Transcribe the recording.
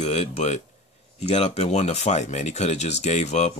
Good, but he got up and won the fight, man. He could have just gave up.